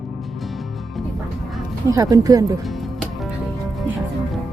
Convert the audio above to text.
นี่ค่ะเพื่อนๆดู นี่ค่ะ